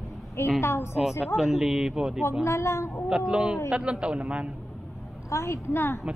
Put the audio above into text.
8,000. Oh, 3,000, di ba? Wag na lang, uy. Tatlong taon naman. Kahit na.